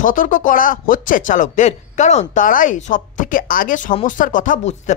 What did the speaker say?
সতর্ক করা হচ্ছে চালকদের, কারণ তারাই সবথেকে আগে সমস্যার কথা বুঝতে।